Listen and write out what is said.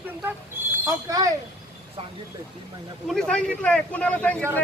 अहो काय सांगितलंय 3 महिन्यापूर्वी. कुणी सांगितलंय? कुणाला सांगितलंय?